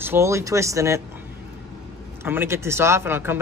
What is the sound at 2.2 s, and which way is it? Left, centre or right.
Speech, centre.